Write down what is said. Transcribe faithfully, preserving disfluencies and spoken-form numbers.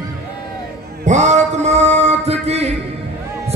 भारत मात की।